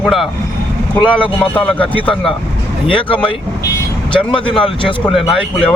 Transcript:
కూడా కులాలకు మతాలకు అతీతంగా ఏకమై జన్మదినాలు చేసుకునే నాయకులు.